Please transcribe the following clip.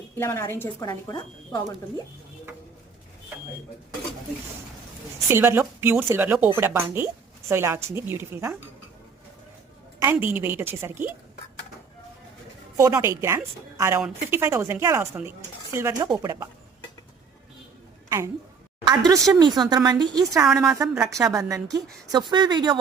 ఇలా మనం అరేంజ్ చేసుకోవడానికి కూడా బాగుంటుంది. సిల్వర్లో, ప్యూర్ సిల్వర్లో పోపు డబ్బా అండి. సో ఇలా వచ్చింది బ్యూటిఫుల్గా. అండ్ దీని వెయిట్ వచ్చేసరికి 408 grams, around 55,000కి అలా వస్తుంది సిల్వర్లో పోపు డబ్బా. అండ్ అదృష్టం మీ సొంతం అండి ఈ శ్రావణ మాసం రక్షాబంధన్కి. So full video.